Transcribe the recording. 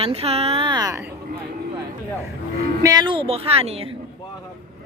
ค่ะ แม่ลูกบ่ค่ะนี่ บ่ครับ